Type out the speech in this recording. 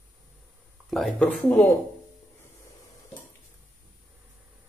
Ma il profumo.